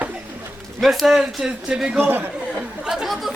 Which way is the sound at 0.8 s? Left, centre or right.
Centre.